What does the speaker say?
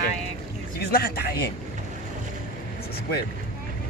Dying. He's not dying. It's a squid.